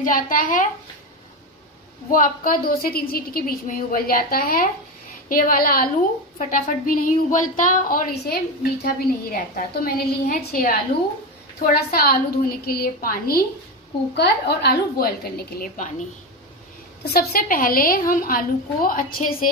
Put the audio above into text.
जाता है, वो आपका 2 से 3 सीटी के बीच में ही उबल जाता है। ये वाला आलू फटाफट भी नहीं उबलता और इसे मीठा भी नहीं रहता। तो मैंने लिए हैं 6 आलू, थोड़ा सा आलू धोने के लिए पानी, कुकर और आलू बॉयल करने के लिए पानी। तो सबसे पहले हम आलू को अच्छे से